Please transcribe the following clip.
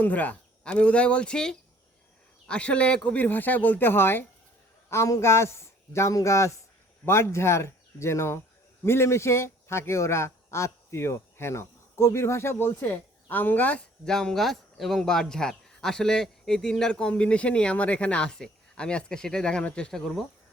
বন্ধুরা, আমি উদয় বলছি। আসলে কবির ভাষায় বলতে হয়, আম গাছ, জাম গাছ, বাঁশঝাড় যেন মিলেমিশে থাকে ওরা আত্মীয় হেন। কবির ভাষা বলছে আম গাছ, জাম গাছ এবং বাঁশঝাড়। আসলে এই তিনটার কম্বিনেশনই আমার এখানে আছে। আমি আজকে সেটাই দেখানোর চেষ্টা করব।